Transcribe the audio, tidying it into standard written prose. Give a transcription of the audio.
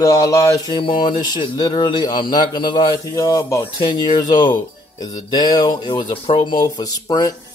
I live stream on this shit, literally, I'm not gonna lie to y'all, about 10 years old. It's a Dell. It was a promo for Sprint.